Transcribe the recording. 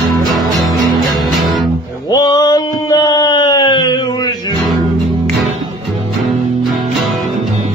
One night with you.